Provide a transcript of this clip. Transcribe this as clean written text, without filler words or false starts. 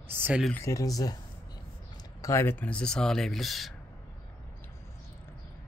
Selülitlerinizi kaybetmenizi sağlayabilir.